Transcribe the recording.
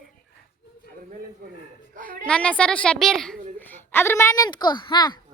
ನನ್ನ ಹೆಸರು ಶಬೀರ್. ಅದ್ರ ಮ್ಯಾಲ ನಿಂತ್ಕೋ. ಹಾಂ.